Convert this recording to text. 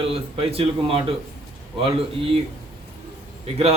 పైచిలుకు మాట వాళ్ళు ఈ విగ్రహ.